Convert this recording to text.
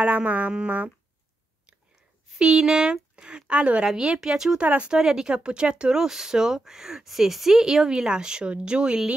La mamma. Fine. Allora, vi è piaciuta la storia di Cappuccetto Rosso? Se sì, io vi lascio giù il link.